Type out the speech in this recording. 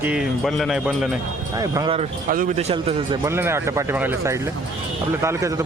की बनलं नाही, बनलं नाही. काय भंगार अजून बी देशाला तसंच आहे, बनलं नाही वाटतं पाठीमागायला साईडला. आपल्या तालुक्याचं तर.